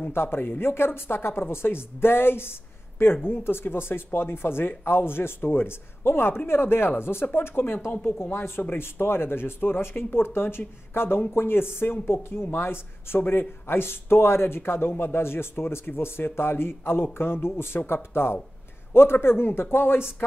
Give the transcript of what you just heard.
Perguntar para ele. E eu quero destacar para vocês 10 perguntas que vocês podem fazer aos gestores. Vamos lá, a primeira delas, você pode comentar um pouco mais sobre a história da gestora? Eu acho que é importante cada um conhecer um pouquinho mais sobre a história de cada uma das gestoras que você está ali alocando o seu capital. Outra pergunta, qual a escala